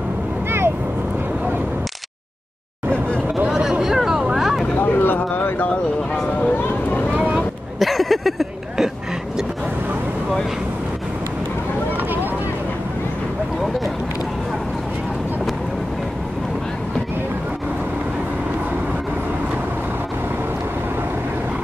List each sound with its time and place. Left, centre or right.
3.4 s vehicle: centre
4.8 s a sound: left
7.3 s vehicle: centre